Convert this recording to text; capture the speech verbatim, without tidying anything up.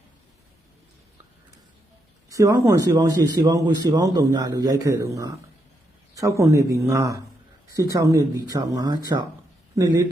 ရှေ့ပေါင်းခွန်ရှေ့ပေါင်းရှစ်ရှေ့ပေါင်းကိုရှေ့ပေါင်းသုညလို့ရိုက်ခဲ့တော့ကခြောက်ခွန်နှစ်ဒီငါးရှစ်ခြောက်နှစ်ဒီခြောက် ငါးခြောက်နှစ်လေး။